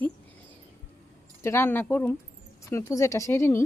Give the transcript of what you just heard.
তো রান্না করুম, পূজাটা সেরে নিই।